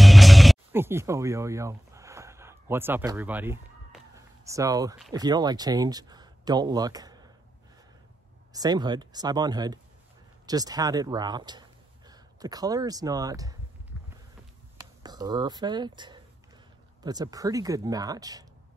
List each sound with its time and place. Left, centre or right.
0.0 s music: centre
5.1 s speech: centre
8.5 s speech: centre
14.8 s speech: centre